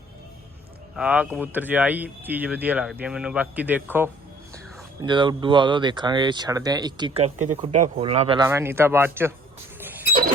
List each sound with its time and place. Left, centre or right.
0.9 s speech: centre; by 8.4 s right
8.4 s speech: centre
10.1 s a sound: right